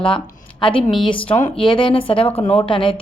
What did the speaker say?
అది మీ ఇష్టం. ఏదైనా సరే ఒక నోట్ అనేది.